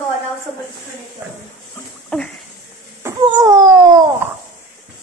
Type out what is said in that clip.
God, now somebody's trying to kill me. Oh!